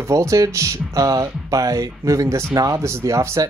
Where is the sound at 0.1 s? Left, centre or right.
Right.